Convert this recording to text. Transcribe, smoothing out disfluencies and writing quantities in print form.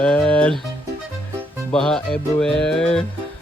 Baha everywhere.